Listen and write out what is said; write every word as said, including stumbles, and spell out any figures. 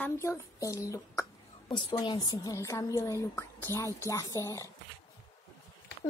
Cambio de look. Os voy a enseñar el cambio de look que hay que hacer.